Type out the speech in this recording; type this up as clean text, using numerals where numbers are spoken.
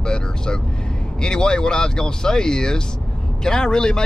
Better. So anyway, what I was gonna say is, can I really make